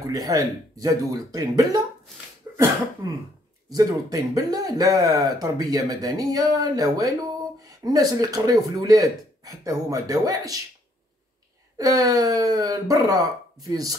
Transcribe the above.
كل حال زادوا الطين بله، زادوا الطين بله، لا تربيه مدنية لا والو. الناس اللي يقريو في الولاد حتى هما دواعش. برا في.